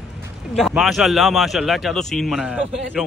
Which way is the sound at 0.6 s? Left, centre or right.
Centre.